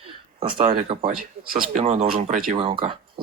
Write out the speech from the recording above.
Заставили копать. Со спиной должен пройти ВМК.